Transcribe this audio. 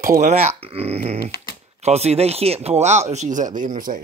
Pulling out. Because, see, they can't pull out if she's at the intersection.